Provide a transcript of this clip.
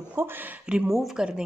को रिमूव कर देंगे।